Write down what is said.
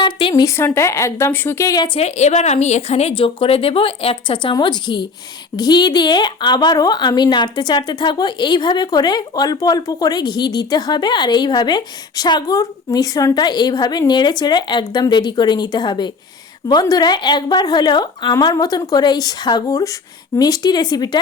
নাড়তে মিশ্রণটা একদম শুকিয়ে গেছে। এবার আমি এখানে যোগ করে দেব 1 চা চামচ ঘি। ঘি দিয়ে আবারও আমি নাড়তে চাড়তে থাকবো। এইভাবে করে অল্প অল্প করে ঘি দিতে হবে আর এইভাবে সাগুর মিশ্রণটা এইভাবে নেড়ে চেড়ে একদম রেডি করে নিতে হবে। বন্ধুরা, একবার হলেও আমার মতন করে এই সাগুর মিষ্টি রেসিপিটা।